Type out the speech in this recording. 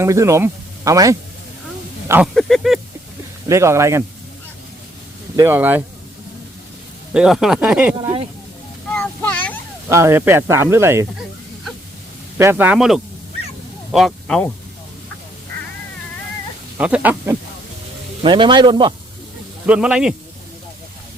ไปซื้อหนม เอาไหม เอา เลขออกอะไรกัน เลขออกอะไร เลขออกอะไร อะไร 83หรืออะไร83มาลูก ออก เอา เอาเถอะเอากันไหนไม่หล่นบ่หล่นมาอะไรนี่